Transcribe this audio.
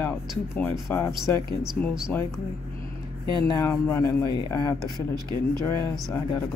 About 2.5 seconds, most likely. And now I'm running late. I have to finish getting dressed. I gotta go.